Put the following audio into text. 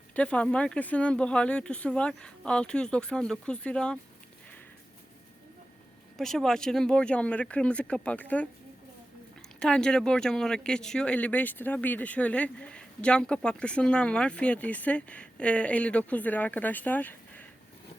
Tefal markasının buharlı ütüsü var. 699 lira. Paşabahçe'nin borcamları kırmızı kapaklı. Tencere borcam olarak geçiyor. 55 lira. Bir de şöyle cam kapaklısından var. Fiyatı ise 59 lira arkadaşlar.